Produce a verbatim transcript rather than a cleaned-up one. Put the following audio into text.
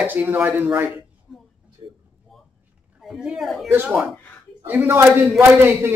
X, even though I didn't write it? Two. Zero. This one. Even though I didn't write anything.